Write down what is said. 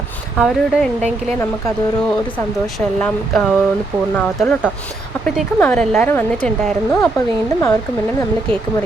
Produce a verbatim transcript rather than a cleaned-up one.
അവരോട് ഉണ്ടെങ്കിലേ നമുക്കതൊരു ഒരു സന്തോഷമെല്ലാം ഒന്ന് പൂർണ്ണമാവത്തുള്ളൂ കേട്ടോ. അപ്പോഴത്തേക്കും അവരെല്ലാവരും വന്നിട്ടുണ്ടായിരുന്നു. അപ്പോൾ വീണ്ടും അവർക്ക് മുന്നേ നമ്മൾ കേക്ക് മുറി.